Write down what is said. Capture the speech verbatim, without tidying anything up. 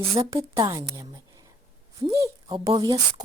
Запитаннями. В ній обов'язково.